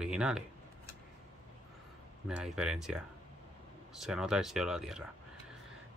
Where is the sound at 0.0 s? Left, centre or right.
Centre.